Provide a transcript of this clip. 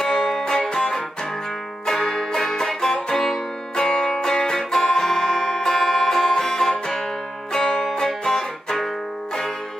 (no speech)